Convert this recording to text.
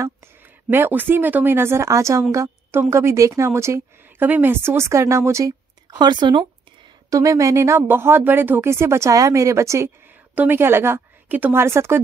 मैं उसी में तुम्हें नजर आ जाऊंगा। तुम कभी देखना मुझे, कभी महसूस करना मुझे। और सुनो, तुम्हें मैंने ना बहुत बड़े धोखे से बचाया मेरे बच्चे। तुम्हें क्या लगा कि तुम्हारे साथ कोई